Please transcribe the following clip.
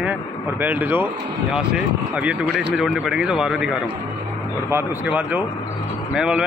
हैं। और बेल्ट जो यहाँ से अब ये टुकड़े इसमें जोड़ने पड़ेंगे जो बाहर में दिखा रहा हूँ। और बाद उसके बाद जो मैनुअल।